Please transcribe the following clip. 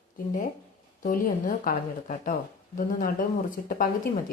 ഇതിന്റെ തൊലിയൊന്ന് കളഞ്ഞെടുക്കാം കേട്ടോ. ഇതൊന്ന് നടു മുറിച്ചിട്ട് പകുതി മതി.